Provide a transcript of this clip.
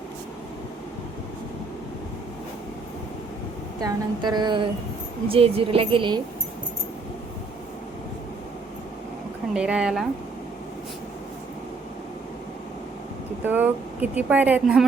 त्यानंतर जेजुरीला गेले खंडेरायाला. तिथं किती पायऱ्या आहेत ना.